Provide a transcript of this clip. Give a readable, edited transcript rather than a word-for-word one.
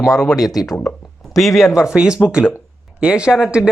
മറുപടി എത്തിയിട്ടുണ്ട്. PV Anwar ഫേസ്ബുക്കിലും ഏഷ്യാനെറ്റിന്റെ.